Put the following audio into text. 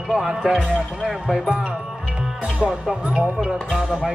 ก็อาจจะแหบแห้งไปบ้าง ก็ต้องขอประทานอภัย